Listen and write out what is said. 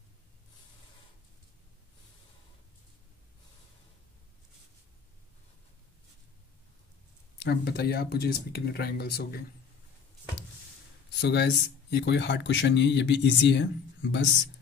अब बताइए आप मुझे इसमें कितने ट्रायंगल्स हो गए। सो गाइस ये कोई हार्ड क्वेश्चन नहीं है, ये भी इजी है, बस।